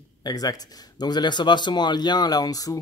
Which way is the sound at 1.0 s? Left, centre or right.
Left.